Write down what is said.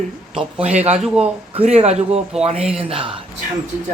도포해가지고 그래가지고 보관해야 된다. 참 진짜.